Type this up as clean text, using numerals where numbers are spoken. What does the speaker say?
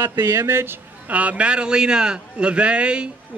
The image, Madalina LeVay.